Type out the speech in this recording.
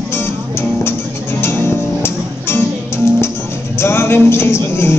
Darling, please believe.